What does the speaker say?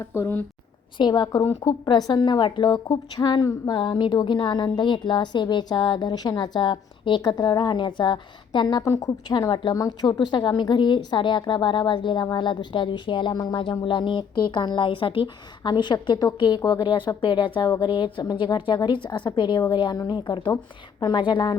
करून सेवा करून खूप प्रसन्न वाटलं. खूप छान आम्ही दोघींना आनंद घेतला सेवेचा, दर्शनाचा, एकत्र राहण्याचा. त्यांना पण खूप छान वाटलं. मग छोटूसं आम्ही घरी 11:30-12 वाजले आम्हाला दुसऱ्या दिवशी यायला. मग माझ्या मुलांनी एक केक आणला आईसाठी. आम्ही शक्यतो केक वगैरे असं पेढ्याचा वगैरेच, म्हणजे घरच्या घरीच असं पेढे वगैरे आणून हे करतो. पण माझ्या लहान.